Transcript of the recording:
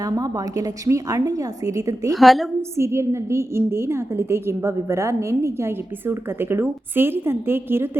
ರಾಮ, ಭಾಗ್ಯಲಕ್ಷ್ಮಿ, ಅಣ್ಣಯ್ಯ ಸೇರಿದಂತೆ ಹಲವು ಸೀರಿಯಲ್ನಲ್ಲಿ ಇಂದೇನಾಗಲಿದೆ ಎಂಬ ವಿವರ, ನಿನ್ನೆಯ ಎಪಿಸೋಡ್ ಕತೆಗಳು ಸೇರಿದಂತೆ ಕಿರುತೆರೆ.